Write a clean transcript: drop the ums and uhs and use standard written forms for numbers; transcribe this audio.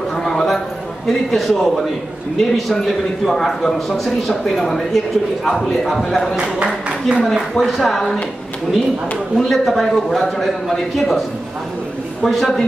ठाउँमा होला। यदि त्यसो हो भने नेवी सङ्घले पनि त्यो आँट गर्न सक्छ कि सक्दैन भनेर एकचोटि आफूले आफैलाई पनि सोधौँ। किनभने पैसा हाल्ने उनले तपाईँको घोडा चढाएनन् भने के गर्छन्? पैसा दिने।